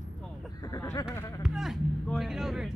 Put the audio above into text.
Oh, go ahead. Take it over.